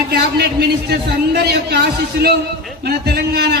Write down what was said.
Cabinet ministers అందరి యొక్క ఆశీస్సులు మన తెలంగాణ.